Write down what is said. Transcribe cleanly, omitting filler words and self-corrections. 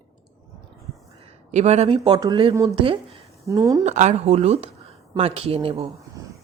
এবার আমি পটলের মধ্যে নুন আর হলুদ মাখিয়ে নেব।